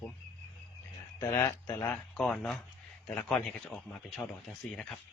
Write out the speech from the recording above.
ผม แต่ละก้อนเนาะแต่ละก้อนเห็ดก็จะออกมาเป็นช่อดอกจังซี่นะครับ